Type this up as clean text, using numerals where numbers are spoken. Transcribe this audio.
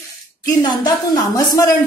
की नंदा तू नामस्मरण.